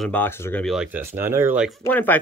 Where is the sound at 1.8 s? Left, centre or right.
Centre.